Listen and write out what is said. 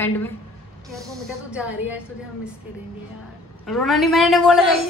And में। यार भूमिका तू जा रही है, तुझे हम मिस करेंगे यार। रोना नहीं, मैंने बोला।